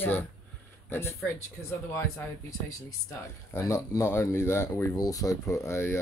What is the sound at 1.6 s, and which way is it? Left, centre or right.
Speech, centre.